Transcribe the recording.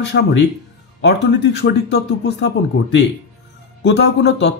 সামরিক, অর্থনৈতিক সঠিক তথ্য উপস্থাপন করতে। কোথাও কোনো তথ্য।